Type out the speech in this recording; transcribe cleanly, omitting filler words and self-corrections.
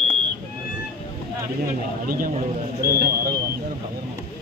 அடிக்காம அடிக்காம.